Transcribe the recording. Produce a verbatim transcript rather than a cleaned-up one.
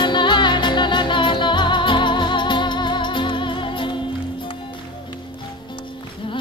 La la la la la.